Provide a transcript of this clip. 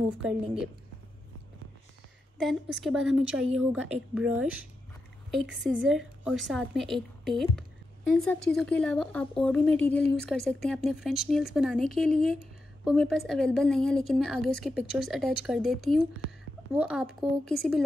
Move कर लेंगे। Then उसके बाद हमें चाहिए होगा एक ब्रश, एक सीज़र और साथ में एक टेप। इन सब चीज़ों के अलावा आप और भी मटेरियल यूज़ कर सकते हैं अपने फ्रेंच नेल्स बनाने के लिए। वो मेरे पास अवेलेबल नहीं है, लेकिन मैं आगे उसके पिक्चर्स अटैच कर देती हूँ। वो आपको किसी भी।